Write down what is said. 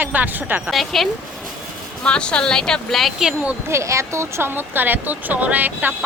থাকবে 800 টাকা। দেখেন মাশাআল্লাহ, এটা ব্ল্যাকের মধ্যে এত চমৎকার, এত চওড়া একটা।